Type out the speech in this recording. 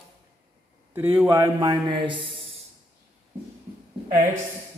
3y minus x.